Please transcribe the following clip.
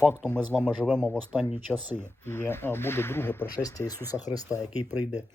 Факту ми з вами живемо в останні часи, і буде друге пришестя Ісуса Христа, який прийде.